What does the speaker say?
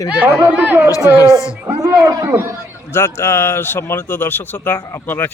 বুঝতে পারছি। যাক, সম্মানিত দর্শক শ্রোতা, আপনারা।